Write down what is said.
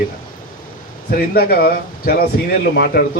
సరే, ఇందాక చాలా సీనియర్లు మాట్లాడుతూ.